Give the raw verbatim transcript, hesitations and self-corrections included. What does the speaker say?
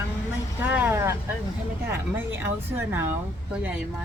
ไม่กล้า เอ้ยไม่ใช่ไม่กล้า ไม่เอาเสื้อหนาวตัวใหญ่มา